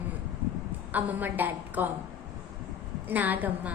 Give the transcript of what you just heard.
అమ్మమ్మ.com, Nagamma.